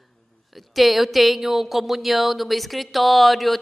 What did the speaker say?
Eu tenho comunhão no meu escritório.